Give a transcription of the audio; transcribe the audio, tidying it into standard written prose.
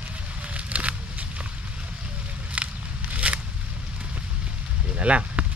Yun na lang.